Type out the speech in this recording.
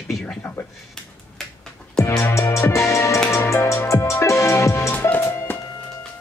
Be here right now, but.